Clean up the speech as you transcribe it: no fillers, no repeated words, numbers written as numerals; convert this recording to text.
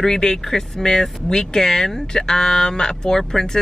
3-day Christmas weekend for Princess.